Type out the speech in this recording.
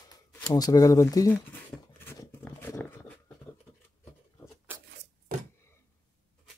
Vamos a pegar la plantilla.